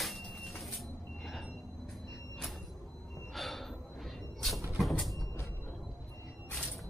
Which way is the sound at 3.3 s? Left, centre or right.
Centre.